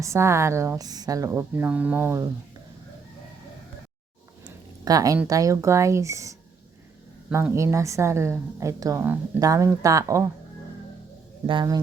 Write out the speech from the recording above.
Inasal sa loob ng mall. Kain tayo, guys. Mang Inasal. Ito, daming tao. Daming.